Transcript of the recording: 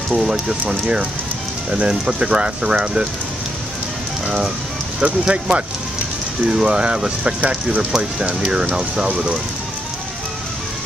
Pool like this one here, and then put the grass around it. Doesn't take much to have a spectacular place down here in El Salvador.